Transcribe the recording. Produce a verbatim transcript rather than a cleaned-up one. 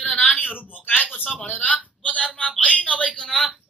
मेरा नानीहरू भोकाएको छ भनेर बजारमा भइ नभइकन।